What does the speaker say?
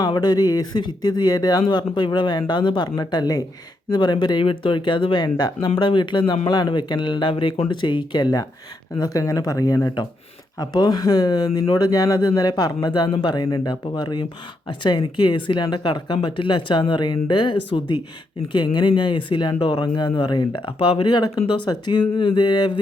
അവിടെ ഒരു AC fit ചെയ്ത് തരാമെന്ന് പറഞ്ഞപ്പോൾ ഇവിടെ വേണ്ടാന്ന് പറഞ്ഞിട്ടല്ലേ എന്ന് പറയുമ്പോൾ രവി എടുത്ത് ഒഴിക്കുക, അത് വേണ്ട, നമ്മുടെ വീട്ടിൽ നമ്മളാണ് വെക്കാനല്ലാണ്ട് അവരെ കൊണ്ട് ചെയ്യിക്കല്ല എന്നൊക്കെ അങ്ങനെ പറയുകയാണ് കേട്ടോ. അപ്പോൾ നിന്നോട് ഞാനത് ഇന്നലെ പറഞ്ഞതാണെന്നും പറയുന്നുണ്ട്. അപ്പോൾ പറയും, അച്ഛാ എനിക്ക് AC ഇല്ലാണ്ട് കിടക്കാൻ പറ്റില്ല അച്ഛാന്ന് പറയുന്നുണ്ട് സുധി. എനിക്ക് എങ്ങനെ ഞാൻ AC ഇല്ലാണ്ട് ഉറങ്ങുക എന്ന് പറയുന്നുണ്ട്. അപ്പോൾ അവർ കിടക്കുന്നതോ സച്ചിൻ രേവതി.